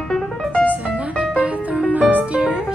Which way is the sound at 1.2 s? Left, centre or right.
Right.